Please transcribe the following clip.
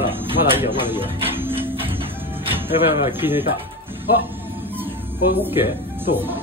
まだいいよ、まだいいよ。やばいやばい、気抜いた。あ、オッケー、そう。